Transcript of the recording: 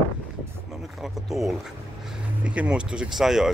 No nyt alkoi tuulla. Ikimuistoisiksi ajoiksi.